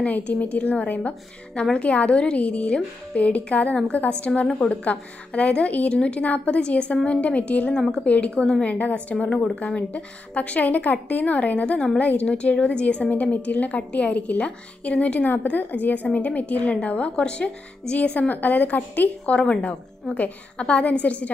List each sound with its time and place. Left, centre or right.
0.0 s a woman's voice: left
1.5 s a woman's voice: centre
7.7 s a woman's voice: centre
8.0 s a woman's voice: left